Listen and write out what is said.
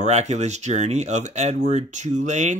Miraculous Journey of Edward Tulane.